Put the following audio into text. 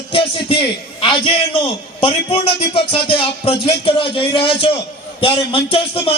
87થી આજે એનો પરિપૂર્ણ દીપક સાથે આપ પ્રજ્વલિત કરવા જઈ રહ્યા છો, ત્યારે મંચસ્થ.